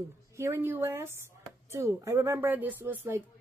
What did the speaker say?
Here in US, 2. I remember this was like